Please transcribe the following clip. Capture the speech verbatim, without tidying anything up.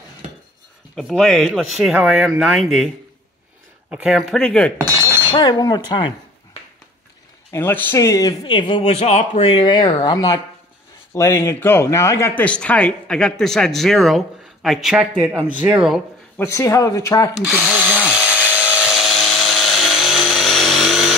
The blade, let's see how I am, ninety. Okay, I'm pretty good. Let's try it one more time. And let's see if, if it was operator error. I'm not letting it go. Now I got this tight. I got this at zero. I checked it. I'm zero. Let's see how the tracking can hold now.